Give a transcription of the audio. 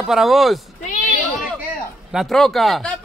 Para vos. Sí. La troca.